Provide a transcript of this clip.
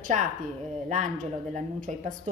L'angelo dell'annuncio ai pastori.